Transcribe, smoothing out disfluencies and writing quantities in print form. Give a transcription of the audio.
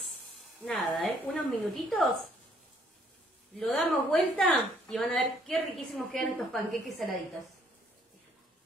Nada, ¿eh? Unos minutitos. Lo damos vuelta y van a ver qué riquísimos quedan estos panqueques saladitos.